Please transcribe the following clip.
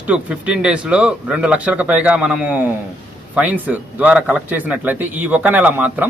15 days లో 2 లక్షలకు పైగా మనము ఫైన్స్ ద్వారా కలెక్ట్ చేసినట్లయితే ఈ ఒక నెల మాత్రం.